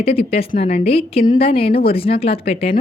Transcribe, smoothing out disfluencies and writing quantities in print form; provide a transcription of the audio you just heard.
అయితే తిప్పేస్తున్నానండి. కింద నేను ఒరిజినల్ క్లాత్ పెట్టాను.